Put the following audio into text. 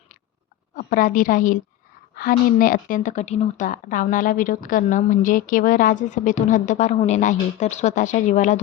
अपराधी राहील. हा निर्णय अत्यंत कठीण होता. रावणाला विरोध करणं म्हणजे केवळ राजसभेतून हद्दपार होणे नाही, तर स्वतःच्या जीवाला.